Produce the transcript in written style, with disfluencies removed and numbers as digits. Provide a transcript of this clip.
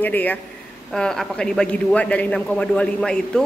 Deh ya. Apakah dibagi dua dari 6,25 itu.